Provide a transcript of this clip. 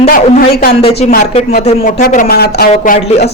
यंदा उन्हाळी कांद्याची मार्केटमध्ये मोठ्या प्रमाणात आवक वाढली.